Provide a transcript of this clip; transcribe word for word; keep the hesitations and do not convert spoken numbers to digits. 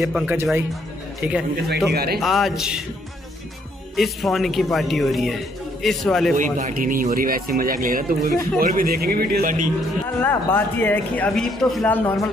ये पंकज भाई, ठीक है। तो आज इस फोन की पार्टी हो रही है, इस वाले कोई पार्टी नहीं हो रही, वैसे मजाक ले रहा तो वो और भी देखेंगे वीडियो पार्टी। ना बात यह है कि अभी तो फिलहाल नॉर्मल।